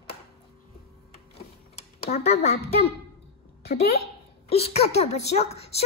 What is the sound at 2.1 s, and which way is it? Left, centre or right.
A woman's voice, centre.